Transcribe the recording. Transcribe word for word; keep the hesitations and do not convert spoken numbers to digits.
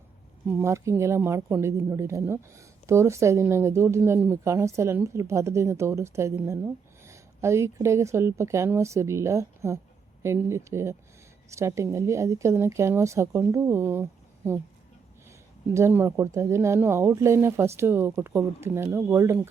Marking ಎಲ್ಲ ಮಾಡ್ಕೊಂಡಿದ್ದೀನಿ ನೋಡಿ. ನಾನು ತೋರಿಸ್ತಾ ಇದ್ದೀನಿ, ನನಗೆ ದೂರದಿಂದ ನಿಮಗೆ ಕಾಣಿಸ್ತಾ ಇಲ್ಲ ಅಂದ್ಬಿಟ್ಟು ಸ್ವಲ್ಪ ಹತ್ರದಿಂದ ತೋರಿಸ್ತಾ ಇದ್ದೀನಿ ನಾನು. ಅದು ಈ ಕಡೆಗೆ ಸ್ವಲ್ಪ ಕ್ಯಾನ್ವಾಸ್ ಇರಲಿಲ್ಲ ಹಾಂ ಎಂಡ್ ಸ್ಟಾರ್ಟಿಂಗಲ್ಲಿ, ಅದಕ್ಕೆ ಅದನ್ನು ಕ್ಯಾನ್ವಾಸ್ ಹಾಕ್ಕೊಂಡು ಡಿಸೈನ್ ಮಾಡಿಕೊಡ್ತಾ ಇದ್ದೀನಿ ನಾನು. ಔಟ್ಲೈನೇ ಫಸ್ಟು ಕೊಟ್ಕೊಬಿಡ್ತೀನಿ ನಾನು ಗೋಲ್ಡನ್.